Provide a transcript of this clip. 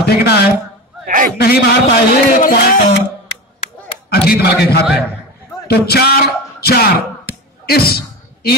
देखना है, नहीं मार पाए, एक पॉइंट अजीतमल के खाते हैं। तो 4-4 इस।